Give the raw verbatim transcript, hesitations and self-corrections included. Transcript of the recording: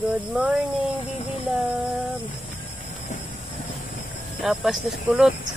Good morning, Bibi Love. Apas na kulot.